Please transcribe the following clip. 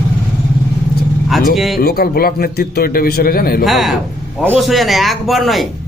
আজকে local block নেতৃত্ব এটা বিষয়ে জানে? হ্যাঁ, অবশ্যই জানে, একবার নয়।